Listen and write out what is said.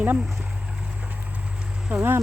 นำ ก็งาม